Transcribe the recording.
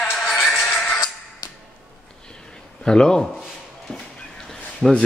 Hello. Bună ziua.